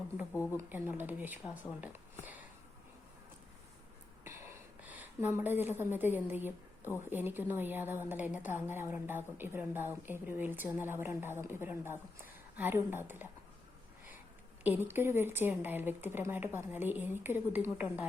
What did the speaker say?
കൊണ്ടുപോകും എന്നുള്ളൊരു വിശ്വാസമുണ്ട്. നമ്മൾ ചില സമയത്ത് ചിന്തിക്കും, ഓ എനിക്കൊന്നും വയ്യാതെ വന്നാൽ എന്നെ താങ്ങാൻ അവരുണ്ടാകും, ഇവരുണ്ടാകും, ഇവർ വീഴ്ച വന്നാൽ അവരുണ്ടാകും, ഇവരുണ്ടാകും. ആരും ഉണ്ടാകത്തില്ല. എനിക്കൊരു വീഴ്ചയുണ്ടായാൽ, വ്യക്തിപരമായിട്ട് പറഞ്ഞാൽ എനിക്കൊരു ബുദ്ധിമുട്ടുണ്ടായാൽ.